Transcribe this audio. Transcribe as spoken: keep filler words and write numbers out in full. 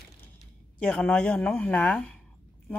Giờ họ nói do nóng ná.